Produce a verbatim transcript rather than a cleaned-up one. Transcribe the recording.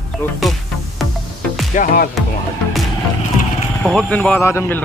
दोस्तों क्या हाल है तुम्हारे? बहुत दिन बाद आज हम मिल।